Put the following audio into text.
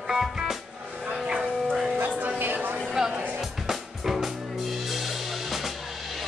Rusty Cage?